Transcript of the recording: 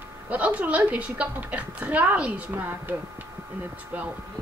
Wat ook zo leuk is, je kan ook echt tralies maken in het spel.